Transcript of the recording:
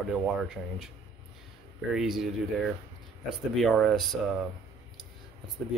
Do a water change. Very easy to do there. That's the BRS. That's the